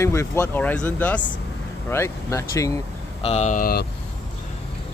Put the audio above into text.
With what Orizon does, right? Matching.